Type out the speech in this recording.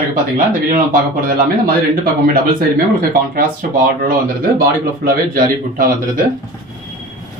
இருக்கு பாத்தீங்களா? இந்த வீடியோ நம்ம பார்க்க போறது எல்லாமே இந்த மாதிரி ரெண்டு பக்கமுமே டபுள் சைடுமே உங்களுக்கு கான்ட்ராஸ்ட் பார்டரோட வந்துருது. பாடிக்குள்ள ஃபுல்லாவே ஜரி புட்டா வந்துருது.